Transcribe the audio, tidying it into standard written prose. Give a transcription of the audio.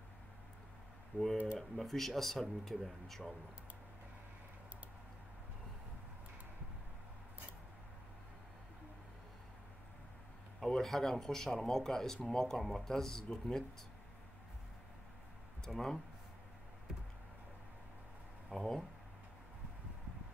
ومفيش أسهل من كده يعني ان شاء الله. أول حاجة هنخش على موقع اسمه موقع معتز.net. تمام اهو.